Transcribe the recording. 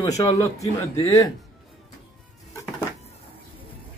ما شاء الله الطين قد إيه.